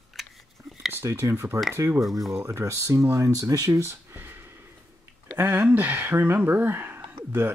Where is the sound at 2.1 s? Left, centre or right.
Centre.